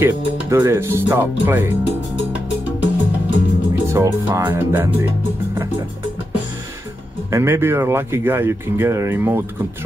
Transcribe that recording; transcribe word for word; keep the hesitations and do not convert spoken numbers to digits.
Skip, do this, stop, play. It's all fine and dandy. And maybe you're a lucky guy, you can get a remote control.